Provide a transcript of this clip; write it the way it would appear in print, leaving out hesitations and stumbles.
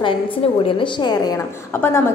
ഫ്രണ്ട്സിന് കൂടി ഒന്ന് ഷെയർ ചെയ്യണം. അപ്പോൾ നമുക്ക്